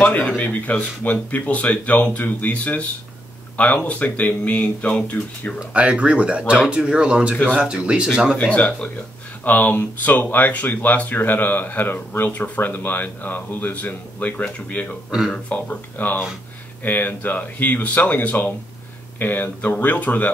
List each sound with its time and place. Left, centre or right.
0.4 s speech: left
5.6 s speech: right
8.4 s speech: left
9.4 s speech: left
15.0 s speech: centre
15.5 s speech: left